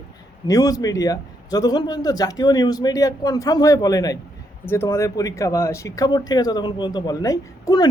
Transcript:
News media, যতক্ষণ পর্যন্ত জাতীয় news media confirm হয়ে বলে নাই যে তোমাদের পরীক্ষা, বা শিক্ষা বোর্ড থেকে যতক্ষণ পর্যন্ত বলে নাই, কোনো।